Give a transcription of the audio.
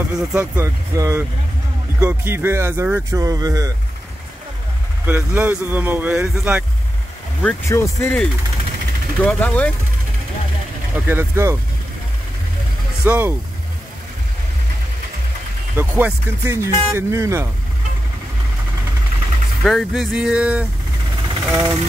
As a tuk-tuk, so you gotta keep it as a rickshaw over here. But there's loads of them over here. This is like Rickshaw City. You go up that way? Okay, let's go. So, the quest continues in Munnar. It's very busy here.